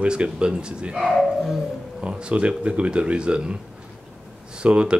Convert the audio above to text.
Always get burnt, you see. Oh, so that could be the reason. So the